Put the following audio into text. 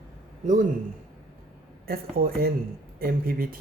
รุ่น SON MPPT.